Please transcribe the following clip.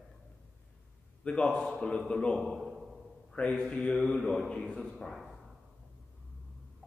The Gospel of the Lord. Praise to you, Lord Jesus Christ.